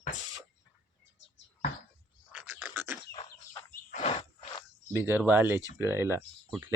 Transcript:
बिगर बाल्याची पिळायला कुठल्या.